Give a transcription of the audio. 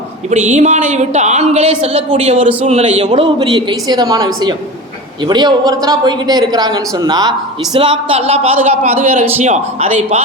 இப்படி ஈமானை விட்டு ஆண்களே செல்லக்கூடிய ஒரு சூழ்நிலை எவ்வளவு பெரிய கைசேதமான விஷயம். இப்படியே ஒவ்வொருத்தராக போய்கிட்டே இருக்கிறாங்கன்னு சொன்னால் இஸ்லாத்தை அல்லாஹ் பாதுகாப்போம், அது வேற விஷயம். அதை.